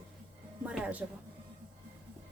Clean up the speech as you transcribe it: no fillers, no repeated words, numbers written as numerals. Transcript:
Мережево.